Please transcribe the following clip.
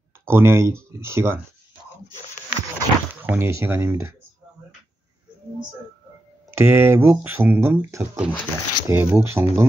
고뇌의 시간, 고뇌의 시간입니다. 대북 송금 특검, 대북 송금.